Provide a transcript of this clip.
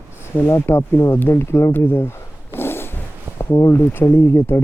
ಸೆಲಾ ಟಾಪಿನ 18 ಕಿಲೋಮೀಟ್ರ್ ಇದೆ. ಕೋಲ್ಡು ಚಳಿಗೆ.